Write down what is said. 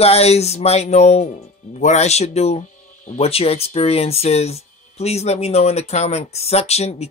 Guys might know what I should do, what your experience is. Please let me know in the comment section.